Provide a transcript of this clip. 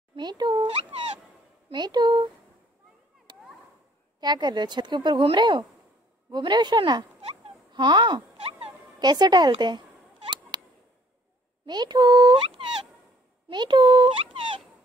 मीठू मीठू, क्या कर रहे हो? छत के ऊपर घूम रहे हो? घूम रहे हो सोना? हाँ, कैसे टहलते हैं? मीठू मीठू।